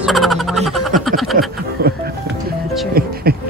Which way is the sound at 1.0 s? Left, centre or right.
Centre.